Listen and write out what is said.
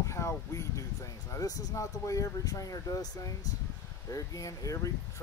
How we do things. Now, this is not the way every trainer does things. There again, every